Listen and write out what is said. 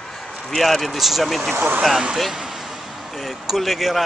Viaria decisamente importante, collegherà.